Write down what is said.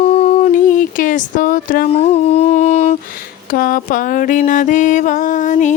నీకే స్తోత్రము, కాపాడిన దేవా.